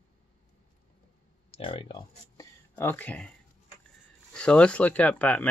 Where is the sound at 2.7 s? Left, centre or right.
Centre.